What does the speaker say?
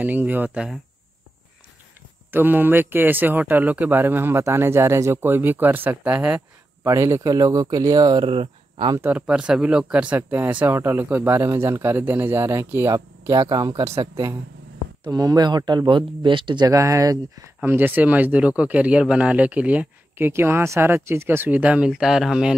भी होता है। तो मुंबई के ऐसे होटलों के बारे में हम बताने जा रहे हैं जो कोई भी कर सकता है, पढ़े लिखे लोगों के लिए और आमतौर पर सभी लोग कर सकते हैं। ऐसे होटलों के बारे में जानकारी देने जा रहे हैं कि आप क्या काम कर सकते हैं। तो मुंबई होटल बहुत बेस्ट जगह है हम जैसे मज़दूरों को करियर बनाने के लिए, क्योंकि वहाँ सारा चीज़ का सुविधा मिलता है और हमें।